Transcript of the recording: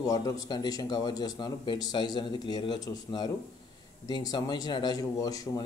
Wardrobes condition cover చేస్తున్నాను. Bed size అనేది క్లియర్గా చూస్తున్నారు. దీనికి సంబంధించిన అటాచ్డ్ వాష్రూమ్.